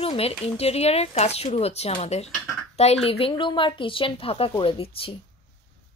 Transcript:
রুমের ইন্টেরিয়রের কাজ শুরু হচ্ছে আমাদের, তাই লিভিং রুম আর কিচেন ফাঁকা করে দিচ্ছি।